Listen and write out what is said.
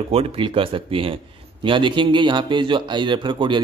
Code fill कर सकते हैं। यहाँ देखेंगे यहाँ पे जो रेफर कोड।